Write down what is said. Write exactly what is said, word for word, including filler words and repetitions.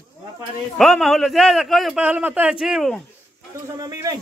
Coma, Julio César, coño, para dejarle matar ese chivo. Tú a mí, ven.